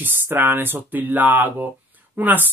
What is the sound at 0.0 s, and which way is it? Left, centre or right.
Speech, right.